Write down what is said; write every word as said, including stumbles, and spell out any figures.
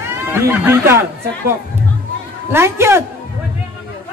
Di Blitar, Sekbok. Lanjut.